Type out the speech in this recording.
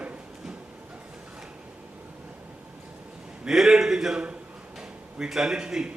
నేరేడు గింజలు, వీటన్నిటిని.